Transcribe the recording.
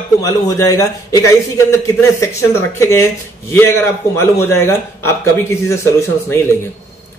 आपको मालूम हो जाएगा, एक आईसी के अंदर कितने सेक्शन रखे गए हैं ये अगर आपको मालूम हो जाएगा, आप कभी किसी से सॉल्यूशंस नहीं लेंगे।